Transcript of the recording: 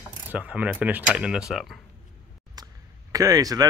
So I'm gonna finish tightening this up. Okay, so that